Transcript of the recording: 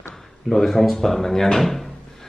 Lo dejamos para mañana.